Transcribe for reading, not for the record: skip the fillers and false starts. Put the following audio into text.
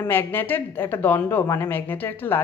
ম্যাগনেটের একটা দণ্ড, মানে ম্যাগনেটের একটা।